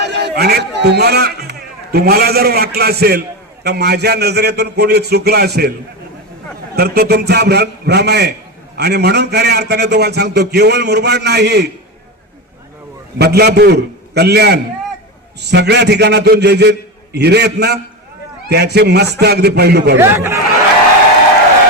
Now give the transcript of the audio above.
आणि तुम्हाला तुम्हाला जर वाटलं असेल तर माझ्या नजरेतून कोणी चुकलं असेल तर तो तुमचा भ्रम आहे. आणि म्हणून खऱ्या अर्थाने तुम्हाला सांगतो, केवळ मुरबाड नाही, बदलापूर, कल्याण, सगळ्या ठिकाणातून जे जे हिरे आहेत ना, त्याचे मस्त अगदी पैलू काढू आपण.